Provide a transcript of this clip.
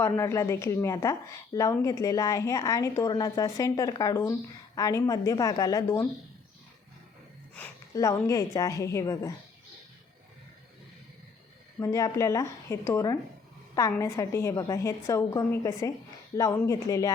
कॉर्नरला देखील मी आता लावून घेतलेला आहे आणि तोरणाचा सेंटर काढून आणि मध्यभागाला दोन लावून घ्यायचं आहे. हे बघा, म्हणजे आपल्याला हे तोरण टांगण्यासाठी हे बघा, हे चौघं मी कसे लावून घेतलेले.